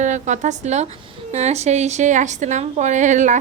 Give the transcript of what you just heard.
কথা ছিল, সেই আসছিলাম। পরে।